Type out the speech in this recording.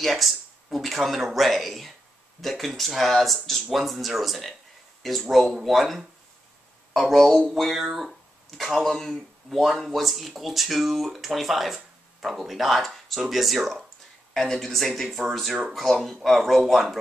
EX will become an array that has just ones and zeros in it. Is row 1 a row where column 1 was equal to 25? Probably not, so it'll be a 0. And then do the same thing for row 1.